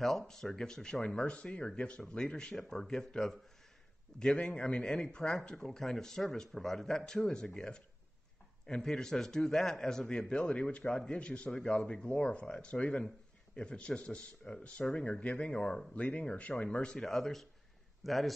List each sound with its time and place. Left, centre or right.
0.0 s speech: centre
4.4 s speech: centre
17.0 s speech: centre